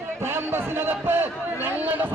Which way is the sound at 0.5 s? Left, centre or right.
Right.